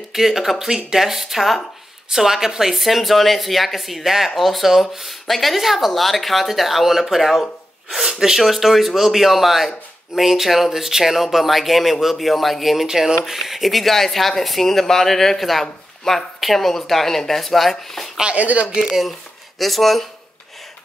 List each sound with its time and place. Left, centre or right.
0.1 s speech: centre
18.2 s speech: right
19.6 s speech: centre